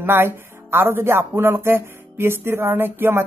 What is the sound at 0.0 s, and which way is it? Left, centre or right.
Speech, right.